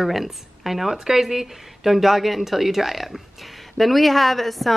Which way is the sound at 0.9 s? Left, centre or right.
Right.